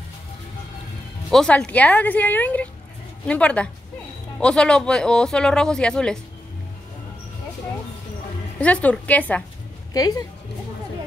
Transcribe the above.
O salteadas, decía yo, Ingrid. No importa. O solo rojos y azules. Esa es turquesa. ¿Qué dice?